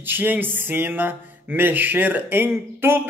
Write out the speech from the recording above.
Te ensina mexer em tudo.